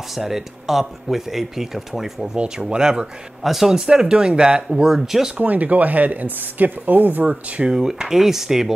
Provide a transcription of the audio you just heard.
Offset it up with a peak of 24 volts or whatever. So instead of doing that, we're just going to go ahead and skip over to astable.